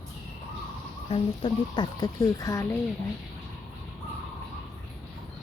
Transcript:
อันนี้ต้นที่ตัดก็คือคาเล่นะ